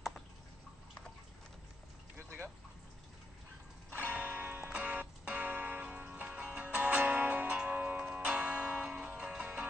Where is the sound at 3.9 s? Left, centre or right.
Centre.